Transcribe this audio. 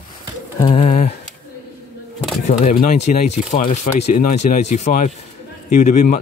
We got there 1985. Let's face it, in 1985 he would have been much